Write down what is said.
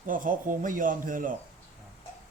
ก็เขาคงไม่ยอมเธอหรอก ครับ